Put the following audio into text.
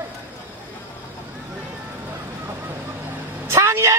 창예!